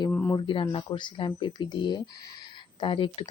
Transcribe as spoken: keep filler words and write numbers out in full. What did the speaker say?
মুরগি রান্না করছিলাম পেঁপে দিয়ে, তার একটু।